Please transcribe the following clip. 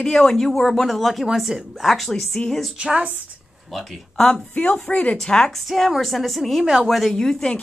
Video and you were one of the lucky ones to actually see his chest. Lucky. Feel free to text him or send us an email whether you think